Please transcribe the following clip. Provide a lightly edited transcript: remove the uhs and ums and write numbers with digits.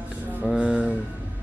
Confirm.